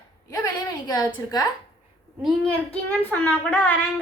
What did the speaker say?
ஏன் வெளியே நிக்க வச்சிருக்க? நீங்க இருக்கீங்கன்னு சொன்னா கூட வரேங்க.